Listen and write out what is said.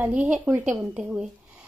ली है उल्टे बुनते हुए।